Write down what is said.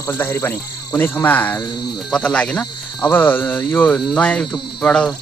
खोज्दाखेरि पनि कुनै ठाउँमा पत्ता लागेन। अब यो नयाँ युट्युबबाट।